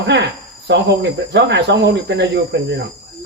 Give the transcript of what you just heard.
2526 นี่ 2526 นี่เป็นอายุเพิ่นพี่น้อง